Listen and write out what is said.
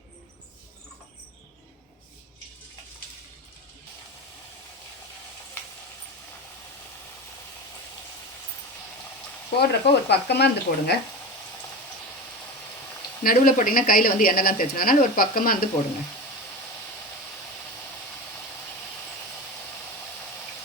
போடுறப்ப ஒரு பக்கமாக இருந்து போடுங்க. நடுவில் போட்டிங்கன்னா கையில் வந்து எண்ணெய்லாம் தெரிச்சிடும். அதனால் ஒரு பக்கமாக இருந்து போடுங்க.